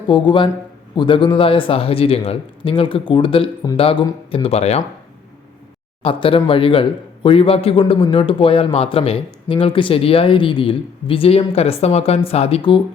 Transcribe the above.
പോകുവാൻ ഉതകുന്നതായ സാഹചര്യങ്ങൾ നിങ്ങൾക്ക് കൂടുതൽ ഉണ്ടാകും എന്ന് പറയാം. അത്തരം വഴികൾ ഒഴിവാക്കിക്കൊണ്ട് മുന്നോട്ട് പോയാൽ മാത്രമേ നിങ്ങൾക്ക് ശരിയായ രീതിയിൽ വിജയം കരസ്ഥമാക്കാൻ സാധിക്കൂ.